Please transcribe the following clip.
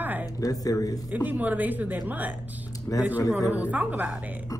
That's serious. If he motivates you that much, that you wrote a whole song about it.